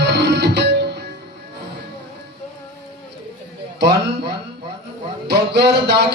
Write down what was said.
पण बगर.